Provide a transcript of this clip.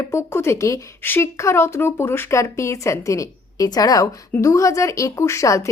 পক্ষ থেকে শিক্ষারত্ন পুরস্কার পেয়েছেন তিনি। এছাড়াও 2021 সাল।